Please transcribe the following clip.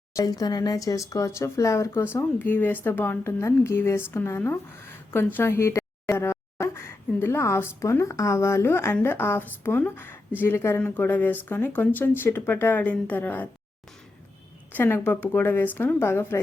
ఆయిల్తోనైనా చేసుకోవచ్చు. ఫ్లేవర్ కోసం గీ వేస్తే బాగుంటుందని గీ వేసుకున్నాను. కొంచెం హీట్ తర్వాత ఇందులో హాఫ్ స్పూన్ ఆవాలు and half spoon జీలకర్రను కూడా వేసుకొని కొంచెం చిటపట ఆడిన తర్వాత శనగపప్పు కూడా వేసుకొని బాగా ఫ్రై.